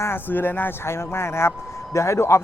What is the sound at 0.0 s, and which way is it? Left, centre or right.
Speech, left.